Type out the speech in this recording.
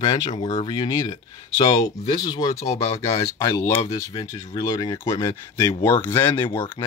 Bench and wherever you need it. So this is what it's all about, guys. I love this vintage reloading equipment. They work then, they work now.